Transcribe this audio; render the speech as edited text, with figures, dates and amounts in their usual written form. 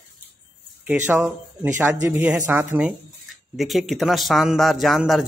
केशव निषाद जी भी है साथ में। देखिए कितना शानदार जानदार।